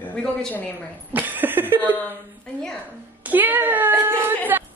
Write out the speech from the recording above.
We gonna get your name right. And yeah. Cute!